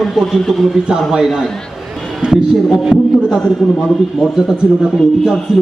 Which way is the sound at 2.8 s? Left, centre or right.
Centre.